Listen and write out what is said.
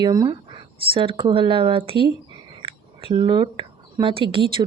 વિડીયોમાં સરખું હલાવવાથી લોટમાંથી ઘી છૂટું.